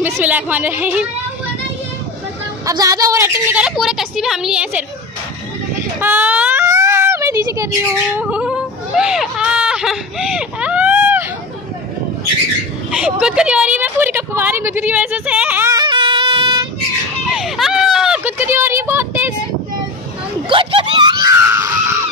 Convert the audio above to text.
बिस्मिल्लाहिर्रहमानिर्रहीम। अब ज़्यादा ओवर एक्टिंग नहीं करो, पूरे कश्ती में हम लिए हैं सिर्फ। मैं नीचे कर रही हूँ। गुदगुदी हो रही है, मैं पूरी कपकपा रही हूँ गुदगुदी वजह से। गुदगुदी हो रही है बहुत तेज, गुदगुदी।